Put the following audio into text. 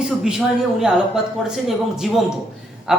কিছু বিষয় নিয়ে উনি আলোকপাত করেছেন এবং জীবন্ত।